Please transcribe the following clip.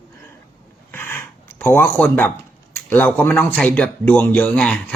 เพราะว่าคนแบบ เราก็ไม่ต้องใช้แบบดวงเยอะไง